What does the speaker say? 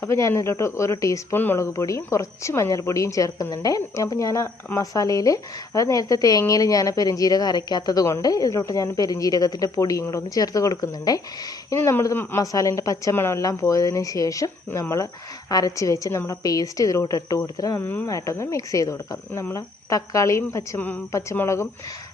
അപ്പോൾ ഞാനിതിലോട്ട് ഒരു ടീസ്പൂൺ മുളക് പൊടിയും കുറച്ച് മഞ്ഞൾപ്പൊടിയും ചേർക്കുന്നുണ്ട്. അപ്പോൾ ഞാൻ ആ മസാലയിൽ, അത് നേരത്തെ തേങ്ങയിൽ ഞാൻ പെരുംജീരകം അരയ്ക്കാത്തത് കൊണ്ട് ഇതിലോട്ട് ഞാൻ പെരുംജീരകത്തിന്റെ പൊടിയും കൂടെ ഒന്ന് ചേർത്ത് കൊടുക്കുന്നുണ്ട്. ഇനി നമ്മളിത് മസാലേന്റെ പച്ചമണമെല്ലാം പോയതിന് ശേഷം നമ്മൾ അരച്ച് വെച്ച് നമ്മുടെ പേസ്റ്റ് ഇതിലോട്ട് ഇട്ട് കൊടുത്തിട്ട് നന്നായിട്ടൊന്ന് മിക്സ് ചെയ്ത് കൊടുക്കാം. നമ്മൾ തക്കാളിയും പച്ചമുളകും.